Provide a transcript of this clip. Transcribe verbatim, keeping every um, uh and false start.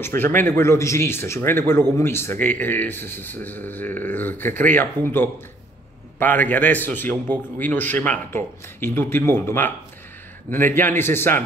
Specialmente quello di sinistra, specialmente quello comunista, che, eh, che crea appunto, pare che adesso sia un pochino scemato in tutto il mondo, ma negli anni sessanta.